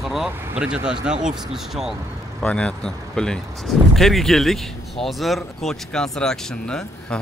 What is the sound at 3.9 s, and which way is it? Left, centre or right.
Speech, centre.